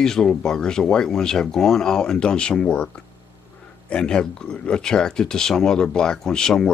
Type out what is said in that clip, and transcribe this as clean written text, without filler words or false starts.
These little buggers, the white ones, have gone out and done some work and have attracted to some other black ones somewhere.